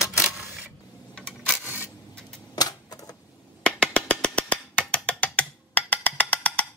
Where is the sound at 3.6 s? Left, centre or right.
Centre.